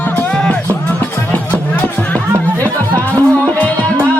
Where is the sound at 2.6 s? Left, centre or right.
Left.